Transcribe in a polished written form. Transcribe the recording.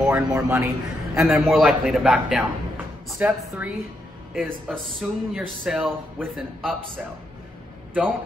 More and more money, and they're more likely to back down. Step three is assume your sale with an upsell. Don't